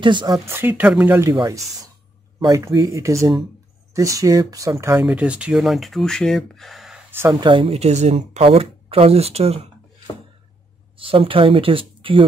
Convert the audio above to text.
It is a three terminal device. Might be it is in this shape, sometime it is TO92 shape, sometime it is in power transistor, sometime it is TO